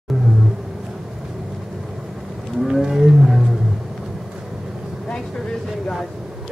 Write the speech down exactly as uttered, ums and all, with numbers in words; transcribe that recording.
Thanks for visiting, guys.